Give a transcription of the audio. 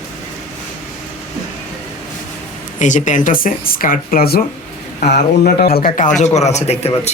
এই যে প্যান্ট আছে, স্কার্ট প্লাজো, আর অন্যটা হালকা কাজও করা আছে দেখতে পাচ্ছি।